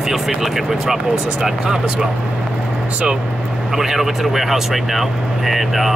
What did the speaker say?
Feel free to look at winthropholsters.com as well. So I'm gonna head over to the warehouse right now and